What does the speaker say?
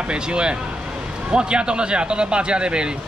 白枪的，我今当做啥？当做肉食咧卖哩。